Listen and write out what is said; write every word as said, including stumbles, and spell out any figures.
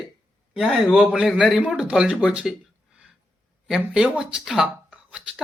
ஏன் இது ஓப்பன்லேயே இருந்தால் ரிமோட்டு தொலைஞ்சு போச்சு. என் பையன் வச்சுட்டான் வச்சுட்டான்.